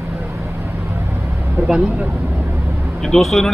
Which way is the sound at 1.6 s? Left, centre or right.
Right.